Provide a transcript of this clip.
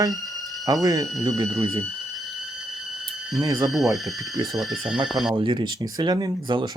А ви, любі друзі, не забувайте підписуватися на канал Ліричний Селянин, залишати.